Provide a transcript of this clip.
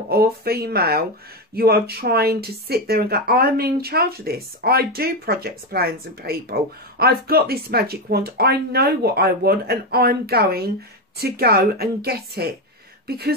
Or female, you are trying to sit there and go, I'm in charge of this. I do projects, plans and people. I've got this magic wand. I know what I want and I'm going to go and get it. Because